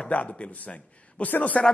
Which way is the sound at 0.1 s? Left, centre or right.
Left.